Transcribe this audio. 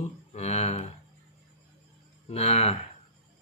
Nah.